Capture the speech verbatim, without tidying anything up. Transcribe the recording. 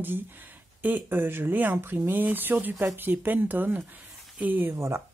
Et euh, je l'ai imprimé sur du papier Pantone. Et voilà.